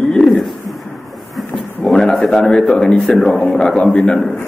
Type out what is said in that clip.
Yes. Wong nek setan wedok kan isin roh wong ora klambinan.